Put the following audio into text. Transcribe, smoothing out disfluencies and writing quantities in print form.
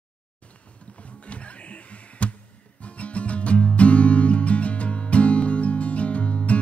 Okay.